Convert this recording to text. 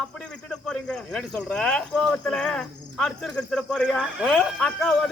அப்படி விட்டுட்டு போறீங்க. என்னடி சொல்ற? கோவத்துல அடிச்சிரு கடிச்சிட போறியா? அக்கா.